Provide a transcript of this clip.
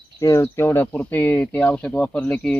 ते तेवढ्या पुरते ते औषध वापरले की.